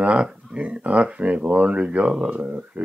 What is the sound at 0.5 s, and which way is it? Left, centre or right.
Speech, right.